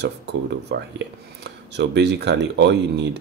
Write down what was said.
Of code over here. So basically all you need